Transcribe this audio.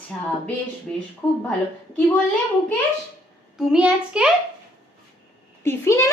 আচ্ছা, বেশ বেশ, খুব ভালো। কি বললে মুকেশ, তুমি আজকে টিফিন?